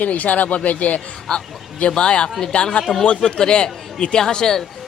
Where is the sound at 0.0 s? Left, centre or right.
Left.